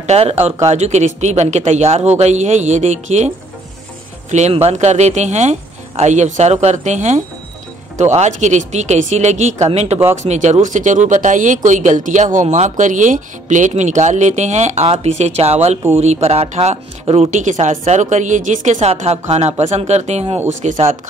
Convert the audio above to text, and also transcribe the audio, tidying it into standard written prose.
मटर और काजू की रेसिपी बनके तैयार हो गई है। ये देखिए, फ्लेम बंद कर देते हैं। आइए अब सर्व करते हैं। तो आज की रेसिपी कैसी लगी कमेंट बॉक्स में ज़रूर से ज़रूर बताइए। कोई गलतियां हो माफ़ करिए। प्लेट में निकाल लेते हैं। आप इसे चावल, पूरी, पराठा, रोटी के साथ सर्व करिए। जिसके साथ आप खाना पसंद करते हो उसके साथ।